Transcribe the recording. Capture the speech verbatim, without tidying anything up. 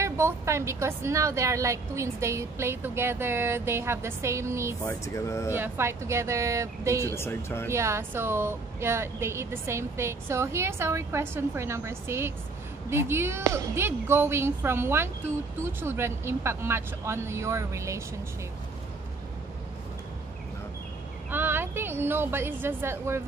Both time because now they are like twins. They play together. They have the same needs. Fight together. Yeah, fight together. They Eat at the same time. Yeah, so yeah, they eat the same thing. So here's our question for number six. Did you did going from one to two children impact much on your relationship? No. Uh, I think no, but it's just that we're